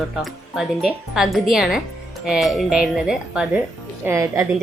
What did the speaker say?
കേട്ടോ. അപ്പോൾ അതിന്റെ പകുതിയാണ് ഉണ്ടായിരുന്നത്. അപ്പോൾ അതിന്റെ.